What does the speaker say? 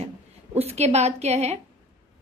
उसके बाद क्या है?